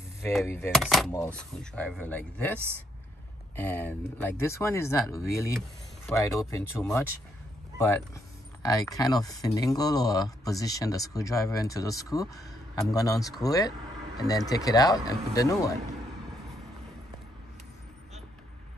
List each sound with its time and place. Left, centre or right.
0.2 s speech: centre
8.6 s speech: centre